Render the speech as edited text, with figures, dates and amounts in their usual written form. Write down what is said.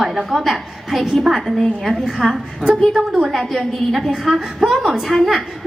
อยๆแล้วก็แบบภัยพิบัติอะไรอย่างเงี้ยเพคะ เจ้าพี่ต้องดูแลตัวเองดีๆนะเพคะ เพราะว่าหม่อมฉันน่ะ